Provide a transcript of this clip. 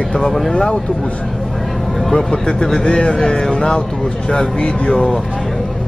Mi trovo nell'autobus, come potete vedere un autobus c'ha il video.